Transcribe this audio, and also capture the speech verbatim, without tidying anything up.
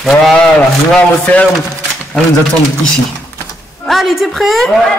Voilà, on referme. Elle nous attend ici. Allez, t'es prêt?